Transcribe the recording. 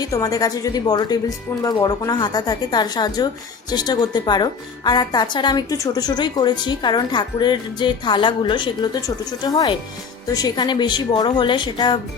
তোমাদের কাছে যদি বড় টেবিল স্পুন বা বড় কোনো হাতা থাকে তার সাহায্য চেষ্টা করতে পারো। আর তাছাড়া আমি একটু ছোট ছোটোই করেছি, কারণ ঠাকুরের যে থালাগুলো সেগুলো তো ছোট ছোট হয়, তো সেখানে বেশি বড় হলে সেটা